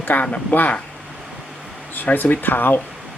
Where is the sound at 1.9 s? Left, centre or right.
Left.